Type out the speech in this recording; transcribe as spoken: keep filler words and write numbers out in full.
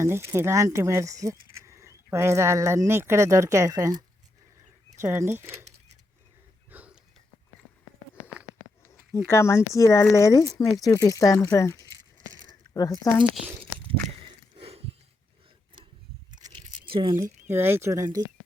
ఇలాంటి మెరిసి వైరాళ్ళన్నీ ఇక్కడే దొరికాయి ఫ్రెండ్స్. చూడండి, ఇంకా మంచి రాళ్ళు ఏరి మీకు చూపిస్తాను ఫ్రెండ్స్. ప్రస్తుతానికి చూడండి, ఇవి చూడండి.